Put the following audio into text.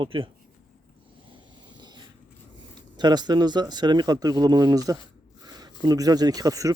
Çoğaltıyor. Teraslarınızda, seramik altı uygulamalarınızda bunu güzelce iki kat sürüp.